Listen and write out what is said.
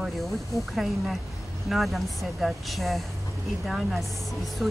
Ukrajine. Nadam se da će i danas i sutra.